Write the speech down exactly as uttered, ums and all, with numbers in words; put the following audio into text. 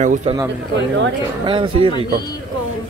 Me gusta, no, a mí, a mí mucho. Bueno, sí, rico.